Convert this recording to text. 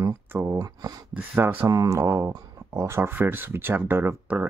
So these are some softwares which have developed.